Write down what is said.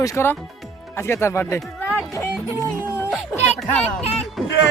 Wish করো, আজকে তার বার্থডে।